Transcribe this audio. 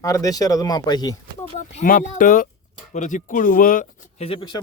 अर्ध्या शहराचं माप आहे ही. मापट, परत ही कुडवं ह्याच्यापेक्षा.